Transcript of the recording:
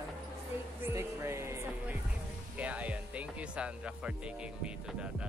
Steak break. Steak break. Sa food court. Kaya ayun, thank you, Sandra, for taking me to that.